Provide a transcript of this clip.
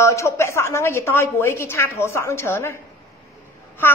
ឈប់ពាក់សក់ហ្នឹងនិយាយតយ ព្រោះអីគេឆាតរកសក់ហ្នឹងច្រើនណា។